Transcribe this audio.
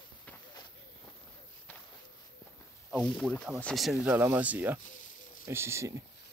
აუ უყურეთ ამას, ესენი რა ლამაზია. ეს ისინი.